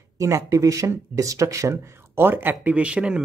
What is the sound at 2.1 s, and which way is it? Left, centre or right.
Speech, right.